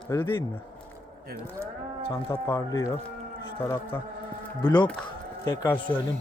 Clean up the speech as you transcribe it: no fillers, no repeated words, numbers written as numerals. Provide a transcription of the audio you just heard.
Öyle değil mi? Evet. Çanta parlıyor. Şu taraftan. Blok, tekrar söyleyeyim.